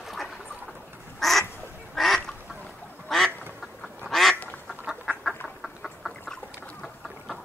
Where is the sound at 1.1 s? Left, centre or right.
Centre.